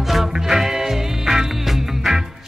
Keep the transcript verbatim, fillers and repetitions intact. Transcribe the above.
Of clay.